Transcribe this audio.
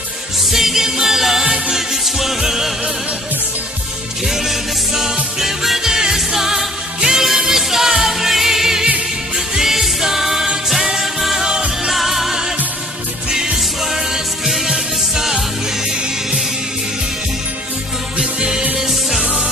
Singing my life with his words, killing me softly with his song, killing me softly with his song, telling my whole life with his words, killing me softly with his song.